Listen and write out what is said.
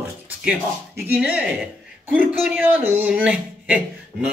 Keha iginee, kurkonianun.